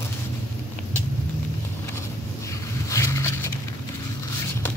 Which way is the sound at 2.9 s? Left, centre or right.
Centre.